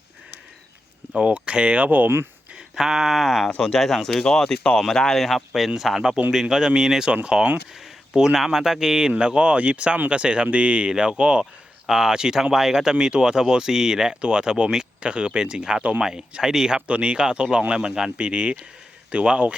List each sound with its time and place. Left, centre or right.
1.1 s speech: right
1.9 s speech: right
2.7 s a sound: centre
3.6 s speech: centre
5.5 s a sound: centre
6.3 s speech: centre
16.8 s speech: right